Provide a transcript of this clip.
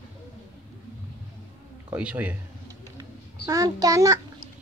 Kok iso ya? Mancana.